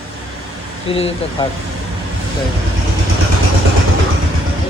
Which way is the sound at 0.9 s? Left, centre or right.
Centre.